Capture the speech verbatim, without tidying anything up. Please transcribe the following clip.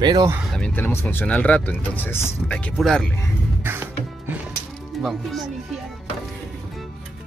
Pero también tenemos función al rato, entonces hay que apurarle. Vamos.